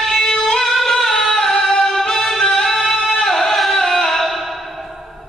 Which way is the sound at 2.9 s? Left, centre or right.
Left.